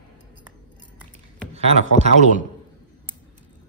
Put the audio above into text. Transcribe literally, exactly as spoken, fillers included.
Khá là khó tháo luôn.